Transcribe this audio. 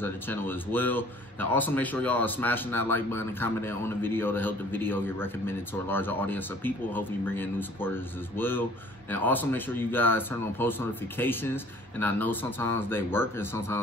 Of the channel as well. Now also make sure y'all are smashing that like button and commenting on the video to help the video get recommended to a larger audience of people. Hopefully bring in new supporters as well. And also make sure you guys turn on post notifications. And I know sometimes they work and sometimes